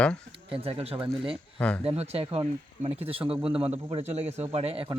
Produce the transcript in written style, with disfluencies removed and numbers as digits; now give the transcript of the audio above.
Friend circle সবাই মিলে। দেন হচ্ছে এখন মানে কিছু সংখ্যক বন্ধু বান্ধব উপরে চলে গেছে ওপারে, এখন।